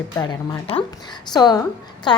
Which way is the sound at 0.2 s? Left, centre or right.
Centre.